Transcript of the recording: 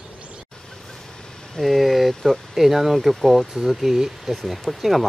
恵那の漁港続きですね。こっちがま